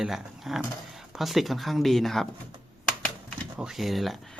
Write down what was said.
แหละงานพลาสติกค่อนข้างดีนะครับ โอเคเลยแหละ